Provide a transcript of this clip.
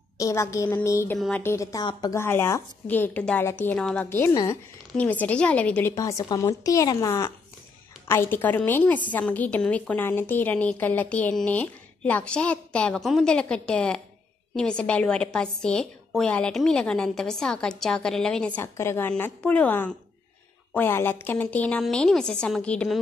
ඒ වගේම මේ ඉඩම වටේට තාප්ප ගහලා ගේට්ටු දාලා තියෙනවා වගේම නිවසට ජල විදුලි පහසුකමුත් තියෙනවා. අයිතිකරු මේ නිවස සමග ඉඩම විකුණන්න තීරණය කරලා තියෙන්නේ ලක්ෂ 70ක මුදලකට. නිවස බැලුවට පස්සේ ඔයාලට මිල ගණන් තව සාකච්ඡා කරලා වෙනසක් කරගන්නත් පුළුවන්. ඔයාලත් කැමති නම් මේ නිවස සමග ඉඩම.